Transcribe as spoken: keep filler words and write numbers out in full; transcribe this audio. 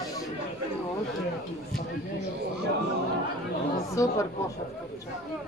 No. Super poszedł, kurczę.